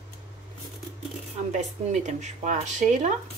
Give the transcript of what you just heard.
Am besten mit dem Sparschäler.